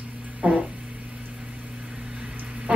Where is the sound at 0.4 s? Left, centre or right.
Right.